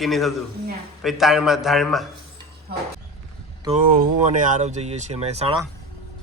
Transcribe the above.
નહીં થતું. પછી તાણમાં ધાણમાં. તો હું અને આરવ જઈએ છીએ મહેસાણા.